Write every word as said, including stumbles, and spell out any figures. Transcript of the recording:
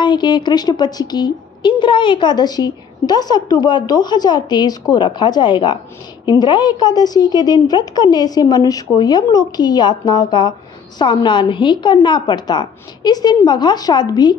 के कृष्ण पक्ष की इंदिरा एकादशी दस अक्टूबर दो हज़ार तेईस को रखा जाएगा। इंदिरा एकादशी के दिन व्रत करने से मनुष्य को यमलोक की यातना का सामना नहीं करना पड़ता। इस दिन मघा श्राद्ध भी।